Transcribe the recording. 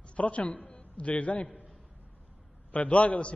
Впрочем, Дерида ни предлага да си